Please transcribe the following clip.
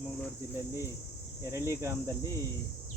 ಚಿಕ್ಕಮಗಳೂರು ಜಿಲ್ಲೆಯಲ್ಲಿ ಎರಳ್ಳಿ ಗ್ರಾಮದಲ್ಲಿ.